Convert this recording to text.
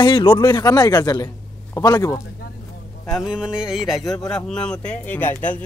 সেই লোড লৈ থকা নাই এই গাছডালে, ক'ব লাগিব। আমি মানে এই ৰাইজৰ পৰা শুনা মতে এই গাছডাল।